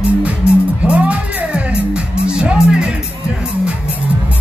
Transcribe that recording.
Oh yeah, show me.